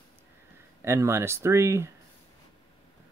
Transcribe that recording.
N minus 3.